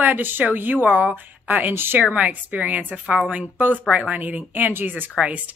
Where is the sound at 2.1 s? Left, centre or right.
Right.